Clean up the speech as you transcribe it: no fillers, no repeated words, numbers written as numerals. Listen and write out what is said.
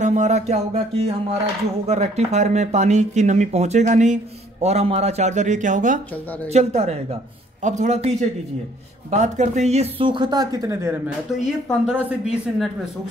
हमारा क्या होगा कि हमारा जो होगा रेक्टिफायर में पानी की नमी पहुंचेगा नहीं और हमारा चार्जर ये क्या होगा, चलता रहेगा। अब थोड़ा पीछे कीजिए, बात करते हैं ये सूखता कितने देर में है। तो ये 15 से 20 मिनट में सूख।